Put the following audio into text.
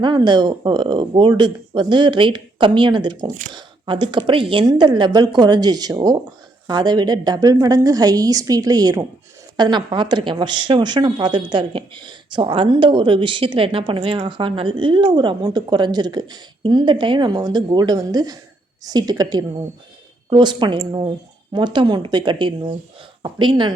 தான் அந்த கோல்டு வந்து ரேட் கம்மியானது இருக்கும். அதுக்கப்புறம் எந்த லெவல் குறைஞ்சிச்சோ அதை விட டபுள் மடங்கு ஹை ஸ்பீடில் ஏறும். அதை நான் பார்த்துருக்கேன், வருஷம் வருஷம் நான் பார்த்துட்டு தான் இருக்கேன். ஸோ அந்த ஒரு விஷயத்தில் என்ன பண்ணுவேன், ஆஹா நல்ல ஒரு அமௌண்ட்டு குறைஞ்சிருக்கு, இந்த டைம் நம்ம வந்து கோல்டை வந்து சீட்டு கட்டிடணும், க்ளோஸ் பண்ணிடணும், மொத்த அமௌண்ட்டு போய் கட்டிடணும் அப்படின்னு நான்.